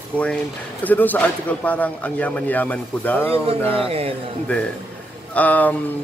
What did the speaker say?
Coin. Kasi doon sa article, parang ang yaman-yaman ko daw na Ayun na nga eh, no? Hindi.